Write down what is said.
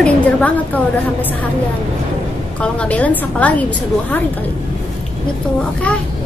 Danger banget kalau udah sampai seharian. Kalau nggak balance apalagi bisa 2 hari kali gitu. Oke.